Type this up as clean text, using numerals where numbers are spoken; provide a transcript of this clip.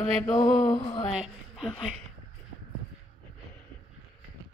Boy.